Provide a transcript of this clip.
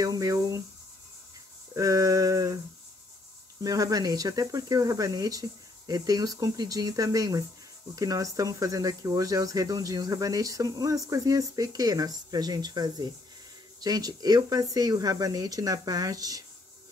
O meu rabanete, até porque o rabanete tem os compridinhos também, mas o que nós estamos fazendo aqui hoje é os redondinhos. Os rabanetes são umas coisinhas pequenas pra gente fazer. Gente, eu passei o rabanete na parte.